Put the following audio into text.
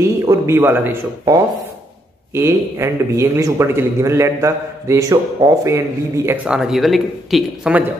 और बी वाला ratio of A and B, English ऊपर नीचे लिख दी मैंने, let the ratio of A and B be x आना चाहिए था, लेकिन ठीक है समझ जाओ।